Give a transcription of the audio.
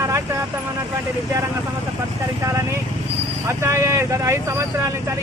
రాష్ట్ర వ్యాప్తంగా ఉన్నటువంటి విద్యారంగ సమస్య పరిష్కరించాలని, అట్లాగే గత 5 సంవత్సరాల నుంచి.